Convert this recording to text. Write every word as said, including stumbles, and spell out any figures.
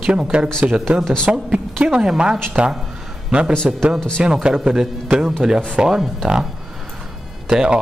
Aqui eu não quero que seja tanto, é só um pequeno arremate, tá? Não é pra ser tanto assim, eu não quero perder tanto ali a forma, tá? Até, ó,